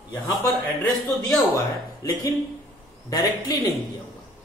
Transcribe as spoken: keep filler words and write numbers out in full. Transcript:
यहां पर एड्रेस तो दिया हुआ है लेकिन डायरेक्टली नहीं दिया हुआ।